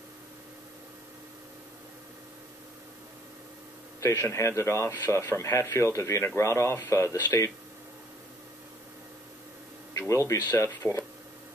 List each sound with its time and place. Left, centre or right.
4.0 s a man's voice: left
9.9 s a man's voice: left